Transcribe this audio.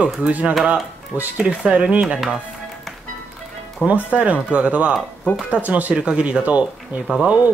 を封じながら押し切るスタイルになります。このスタイルのクワガタは僕たちの知る限りだとババオウ。